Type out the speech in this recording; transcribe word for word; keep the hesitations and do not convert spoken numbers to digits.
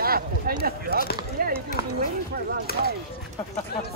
I know. Yeah, you've been waiting for a long time.